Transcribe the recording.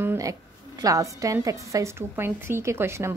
Class 10th exercise 2.3 के question number.